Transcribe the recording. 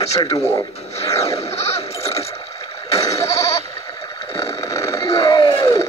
Save the world. No!